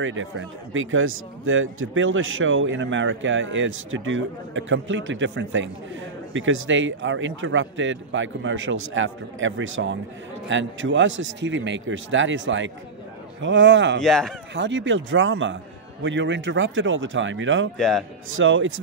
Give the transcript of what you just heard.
Very different, because to build a show in America is to do a completely different thing, because they are interrupted by commercials after every song. And to us as TV makers, that is like, oh, how do you build drama when you're interrupted all the time, you know? Yeah. So it's